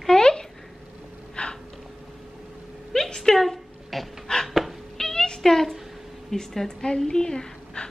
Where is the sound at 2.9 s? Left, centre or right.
Centre.